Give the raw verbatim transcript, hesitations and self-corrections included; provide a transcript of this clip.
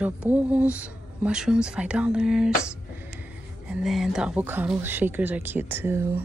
Bowls, mushrooms, five dollars. And then the avocado shakers are cute too.